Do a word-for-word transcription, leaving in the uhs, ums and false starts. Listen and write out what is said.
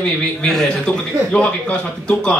Vi- vireeseen. Tukkakin, Juhakin kasvatti tukan.